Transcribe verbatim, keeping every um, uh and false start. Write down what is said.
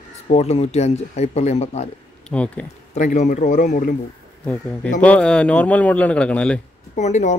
സ്പോട്ടിൽ നൂറ്റി അഞ്ച്, ഹൈപ്പറിൽ എൺപത്തിനാല്. ഓക്കെ. ഇത്രയും കിലോമീറ്റർ ഓരോ മോഡലും പോകും. ഓക്കെ ഓക്കെ ഇപ്പോൾ നോർമൽ മോഡലാണ് കിടക്കണം അല്ലേ? ഇപ്പോൾ വണ്ടി നോർമൽ.